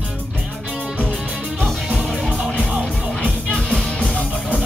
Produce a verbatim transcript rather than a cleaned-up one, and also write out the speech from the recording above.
(no speech)